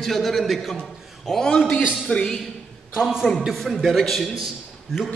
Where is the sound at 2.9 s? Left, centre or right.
Centre.